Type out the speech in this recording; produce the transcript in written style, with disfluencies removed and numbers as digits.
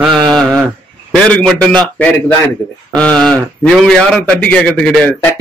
பேருக்கு மட்டும்தான், பேருக்கு தான் இருக்குது. இவங்க யாரும் தட்டி கேட்கறது கிடையாது. தட்டி.